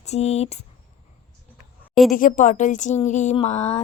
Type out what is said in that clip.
Chips, এদিকে পটল চিংড়ি, মাছ।